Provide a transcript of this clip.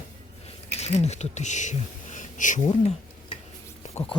Що у них тут іще? Чорна. Така.